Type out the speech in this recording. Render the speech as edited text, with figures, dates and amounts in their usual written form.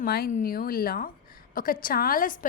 My new vlog. ఒక చాలా.